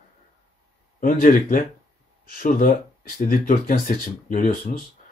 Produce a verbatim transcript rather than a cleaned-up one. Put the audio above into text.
Öncelikle şurada işte dikdörtgen seçim görüyorsunuz.